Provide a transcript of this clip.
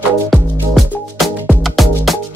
(no speech)